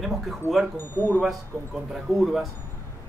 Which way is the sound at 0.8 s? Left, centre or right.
Left.